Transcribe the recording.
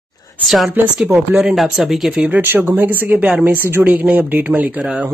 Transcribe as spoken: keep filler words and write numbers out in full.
Star plus के popular and आप सभी के फेवरेट शो गुम है किसी के प्यार में से जुड़ी एक नई अपडेट मैं लेकर आया हूं।